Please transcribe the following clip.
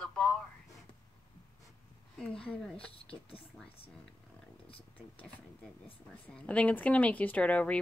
The bard. And how do I skip this lesson? I want to do something different than this lesson. I think it's going to make you start over.